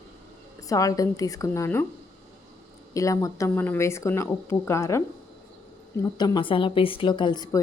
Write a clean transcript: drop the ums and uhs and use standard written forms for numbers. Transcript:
సాల్ట్ని తీసుకున్నాను. ఇలా మొత్తం మనం వేసుకున్న ఉప్పు కారం మొత్తం మసాలా పేస్ట్లో కలిసిపోయి.